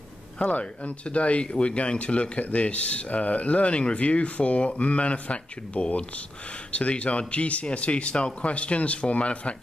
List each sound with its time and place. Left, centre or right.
0.4 s speech: left